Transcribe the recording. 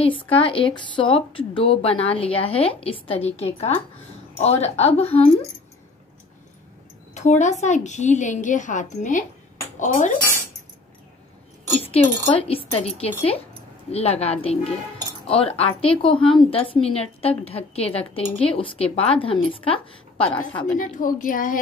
इसका एक soft dough बना लिया है इस तरीके का। और अब हम थोड़ा सा घी लेंगे हाथ में और इसके ऊपर इस तरीके से लगा देंगे और आटे को हम 10 मिनट तक ढक के रख देंगे। उसके बाद हम इसका पराठा बनाएंगे। हो गया है।